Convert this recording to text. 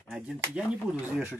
Я не буду взвешивать.